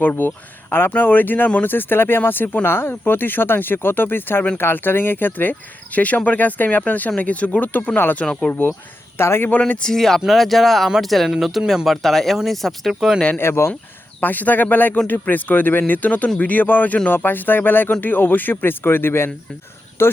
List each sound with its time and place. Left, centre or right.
0.0 s speech: left
8.2 s speech: centre
8.4 s speech: left
9.1 s speech: left
9.5 s speech: left
9.8 s speech: centre
11.9 s speech: centre
12.9 s speech: centre
13.1 s speech: centre
13.4 s speech: left
14.2 s speech: left